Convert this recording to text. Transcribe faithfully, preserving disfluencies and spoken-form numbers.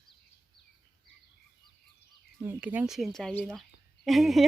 นี่ก็ยังชื่นใจอยู่เนาะ